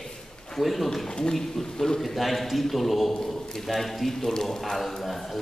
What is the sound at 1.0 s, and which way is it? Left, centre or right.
Speech, left.